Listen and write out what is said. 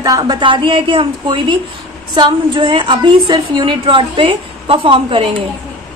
बता दिया है कि हम कोई भी सम जो है अभी सिर्फ यूनिट रॉड पे परफॉर्म करेंगे।